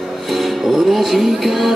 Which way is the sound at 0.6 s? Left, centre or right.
Centre.